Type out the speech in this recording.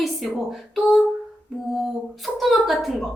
쓰고 또 뭐 속궁합 같은 거.